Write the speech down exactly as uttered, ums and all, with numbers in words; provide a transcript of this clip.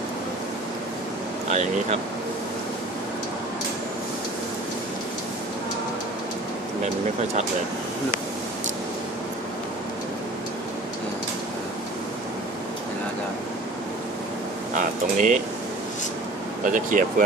อ่าอย่างนี้ครับ มันไม่ค่อยชัดเลย เออเออ ไม่น่าได้ อ่าตรงนี้ เราจะเขี่ยเฟือง